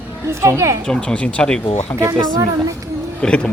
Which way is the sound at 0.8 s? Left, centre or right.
Centre.